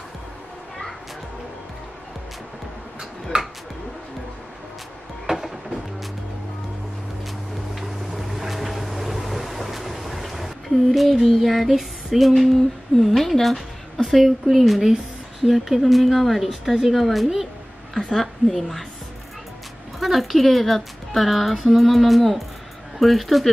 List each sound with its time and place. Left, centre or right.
7.8 s boat: centre
12.9 s speech: centre
20.0 s speech: centre